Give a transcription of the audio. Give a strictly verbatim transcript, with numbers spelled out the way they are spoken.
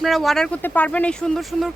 আপনারা অর্ডার করতে পারবেন এই সুন্দর সুন্দর।